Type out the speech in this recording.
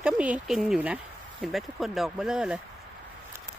ก็มีกินอยู่นะ เห็นไหมทุกคนดอกเบ้อเร่อเลย